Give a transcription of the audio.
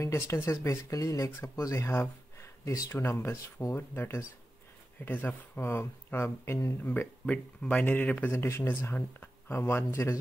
Distance is basically like, suppose we have these two numbers 4, that is, it is a in bit binary representation is 100.